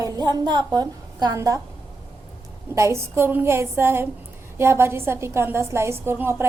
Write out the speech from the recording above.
पहिल्यांदा आपण कांदा डाईस करून घ्यायचा आहे. या भाजीसाठी कांदा स्लाइस करून वापरायचा.